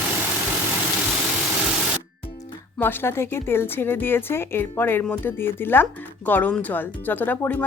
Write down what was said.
মশলা থেকে তেল ছেড়ে দিয়েছে। এরপর এর মধ্যে দিয়ে দিলাম গরম জল। যতটা পরিমাণ।